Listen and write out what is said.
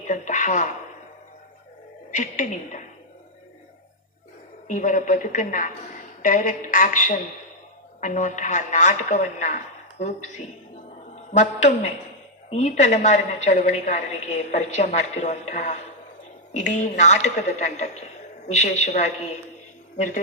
ಇದ್ದಂತಹ ಸಿಟ್ಟಿನಿಂದ ಇವರ ಬದುಕನ್ನ ಡೈರೆಕ್ಟ್ ಆಕ್ಷನ್ ಅನ್ನುವಂತಹ ನಾಟಕವನ್ನ ರೂಪಿಸಿ ಮತ್ತೊಮ್ಮೆ ಈ ತಲೆಮಾರಿನ ಚಳವಳಿಗಾರರಿಗೆ ಪರಿಚಯ ಮಾಡ್ತಿರುವಂತಹ ಇಡೀ ನಾಟಕದ ತಂಡಕ್ಕೆ, ವಿಶೇಷವಾಗಿ.